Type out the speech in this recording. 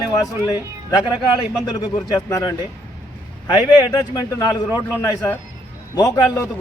వాసుల్ని రకరకాల ఇబ్బందులకు గురి చేస్తున్నారండి. హైవే అటాచ్మెంట్ 4 రోడ్లు ఉన్నాయి సార్. మోకాళ్ళ లోతు.